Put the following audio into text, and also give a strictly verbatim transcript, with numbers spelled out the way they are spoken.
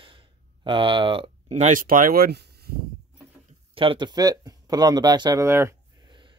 Uh, nice plywood. Cut it to fit, put it on the back side of there.